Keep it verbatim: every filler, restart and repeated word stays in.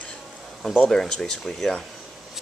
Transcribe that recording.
On ball bearings, basically, yeah.